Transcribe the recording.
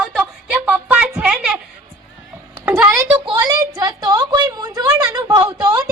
આવતો કે પપ્પા છે ને. જ્યારે તું કોલેજ જતો, કોઈ મૂંઝવણ અનુભવતો.